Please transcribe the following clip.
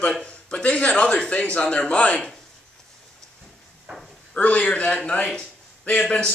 But they had other things on their mind. Earlier that night, they had been